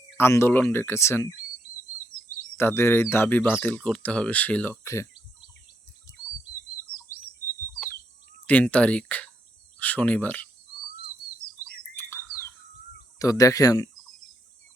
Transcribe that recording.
আন্দোলন ডেকেছেন, তাদের এই দাবি বাতিল করতে হবে সেই লক্ষ্যে। 3 তারিখ শনিবার। তো দেখেন।